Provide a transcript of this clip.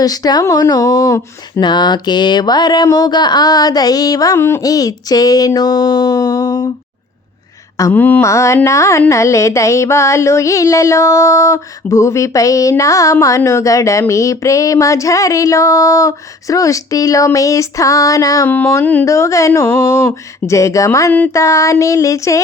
అదృష్టమును నాకే వరముగా ఆ దైవం ఇచ్చేను. అమ్మా నాన్నలే దైవాలు ఇలలో, భువిపై నా మనుగడ మీ ప్రేమ ఝరిలో, సృష్టిలో మీ స్థానం ముందుగను జగమంతా నిలిచే.